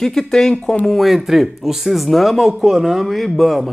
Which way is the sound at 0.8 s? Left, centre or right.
Centre.